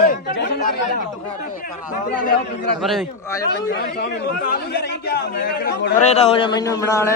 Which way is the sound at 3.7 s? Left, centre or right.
Left.